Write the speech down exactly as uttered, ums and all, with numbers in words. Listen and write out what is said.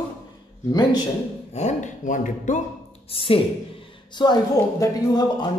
Mention and wanted to say. So I hope that you have understood.